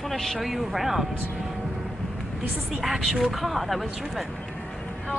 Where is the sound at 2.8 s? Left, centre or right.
Centre.